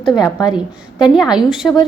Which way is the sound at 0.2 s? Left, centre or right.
Centre.